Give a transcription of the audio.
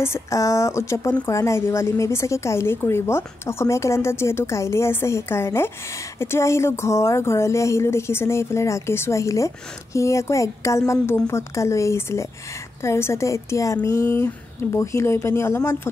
উদযাপন কৰা নাই দেৱালী, মে বি চাগে কাইলৈ কৰিব, অসমীয়া কেলেণ্ডাৰত যিহেতু কাইলৈ আছে সেইকাৰণে। এতিয়া আহিলোঁ ঘৰলৈ আহিলোঁ। দেখিছেনে, এইফালে ৰাকেশো আহিলে, সি আকৌ এগালমান বোম ফটকা লৈ আহিছিলে। তাৰপিছতে এতিয়া আমি বহি লৈ পিনি অলপমান।